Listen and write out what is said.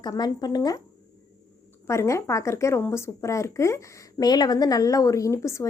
Comment பண்ணுங்கள். பாருங்கள், பார்க்குறக்கே ரொம்ப சூப்பராக இருக்குது. மேலே வந்து நல்ல ஒரு இனிப்பு சுவை.